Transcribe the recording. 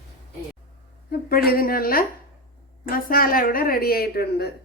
അപ്പോഴിതിനുള്ള മസാല ഇവിടെ റെഡി ആയിട്ടുണ്ട്.